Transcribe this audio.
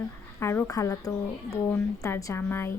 আরও খালাতো বোন, তার জামাই।